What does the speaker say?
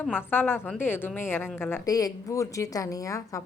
மசாலாஸ் வந்து எதுவுமே இறங்கலை. அப்படியே எக் பூர்ஜி தனியாக.